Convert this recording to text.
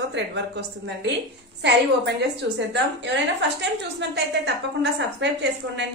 Thread work వస్తుందండి. Sari open చేసి చూసేద్దాం. ఎవరైనా ఫస్ట్ టైం చూసినట్టయితే తప్పకుండా సబ్స్క్రైబ్ చేసుకోండి.